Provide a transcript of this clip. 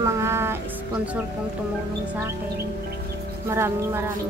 Mga sponsor pong tumulong sa akin. Maraming maraming